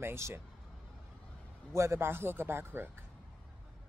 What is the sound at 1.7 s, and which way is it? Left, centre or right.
A woman's voice, right.